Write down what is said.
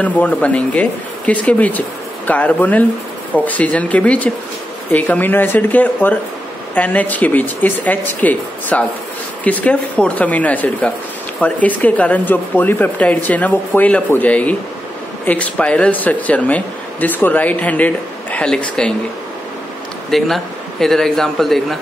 Bond बनेंगे किसके बीच, carbonyl oxygen के बीच एक अमीनो एसिड के और NH के बीच, इस H के साथ किसके, fourth amino acid का। और इसके कारण जो पॉलीपेप्टाइड चेन है वो कोइल अप हो जाएगी एक स्पाइरल स्ट्रक्चर में, जिसको right handed helix कहेंगे। देखना इधर एग्जांपल देखना।